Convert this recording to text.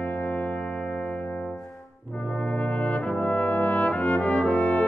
(no speech)